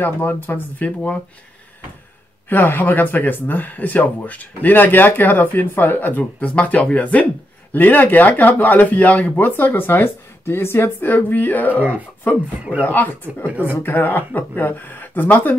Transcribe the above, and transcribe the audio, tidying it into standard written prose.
Am 29. Februar. Ja, haben wir ganz vergessen, ne? Ist ja auch wurscht. Lena Gercke hat auf jeden Fall, also das macht ja auch wieder Sinn. Lena Gercke hat nur alle 4 Jahre Geburtstag, das heißt, die ist jetzt irgendwie 5 oder 8 oder so, keine Ahnung. Ja. Das macht dann